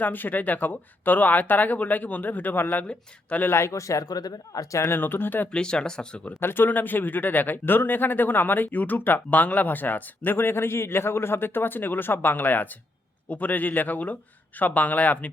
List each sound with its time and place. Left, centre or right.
0.0 s speech: left
3.4 s speech: left
4.9 s speech: left
5.5 s speech: centre
6.2 s speech: left